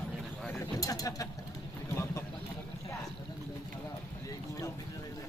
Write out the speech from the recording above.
Ini kelotok.